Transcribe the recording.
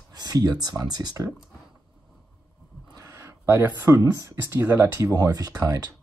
4 Zwanzigstel. Bei der 5 ist die relative Häufigkeit